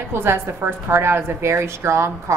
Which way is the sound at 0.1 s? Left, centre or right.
Right.